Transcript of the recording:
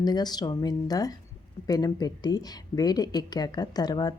ముందుగా స్టవ్ మీద పెనం పెట్టి వేడి ఎక్కాక తర్వాత.